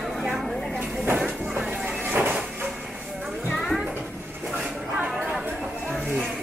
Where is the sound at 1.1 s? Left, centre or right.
Right.